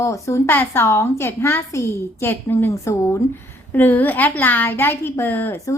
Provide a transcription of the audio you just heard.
0827547110 หรือ add ไลน์ได้ที่เบอร์